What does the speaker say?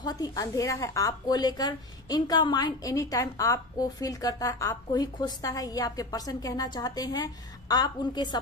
बहुत ही अंधेरा है आपको लेकर। इनका mind any time आपको फील करता है, आपको ही खोजता है, ये आपके पर्सन कहना चाहते हैं। आप उनके।